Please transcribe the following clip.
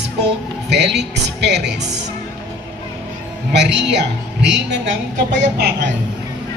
Obispo Felix Perez. Maria, Reyna ng Kapayapaan.